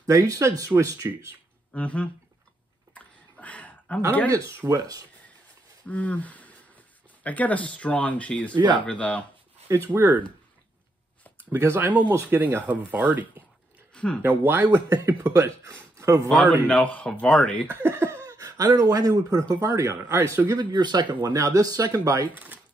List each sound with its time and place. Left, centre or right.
0.0 s speech: right
1.7 s speech: centre
2.9 s a sound: centre
4.3 s speech: right
5.9 s speech: centre
9.7 s speech: right
11.5 s speech: right
13.9 s speech: centre
14.2 s speech: right
14.9 s speech: right
16.3 s speech: centre
17.6 s speech: right
20.5 s speech: right
21.3 s speech: right